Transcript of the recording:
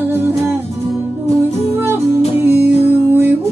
We were only, we.